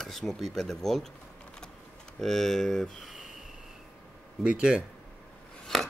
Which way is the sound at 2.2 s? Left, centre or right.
Centre.